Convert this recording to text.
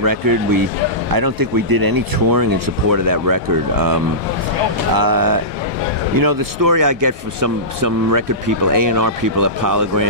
Record. I don't think we did any touring in support of that record. You know, the story I get from some record people, A&R people at Polygram.